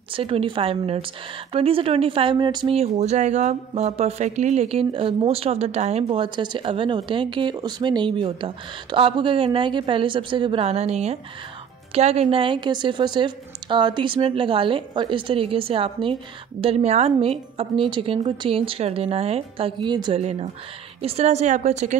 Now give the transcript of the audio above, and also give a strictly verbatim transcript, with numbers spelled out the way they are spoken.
से twenty five minutes, twenty से twenty five minutes में ये हो जाएगा परफेक्टली। लेकिन most of the time बहुत से ऐसे अवन होते हैं कि उसमें नहीं भी होता। तो आपको क्या करना है कि पहले सबसे घबराना नहीं है। क्या करना है कि सिर्फ़ और सिर्फ तीस मिनट लगा लें और इस तरीके से आपने दरमियान में अपने चिकन को चेंज कर देना है ताकि ये जले ना। इस तरह से आपका चिकन।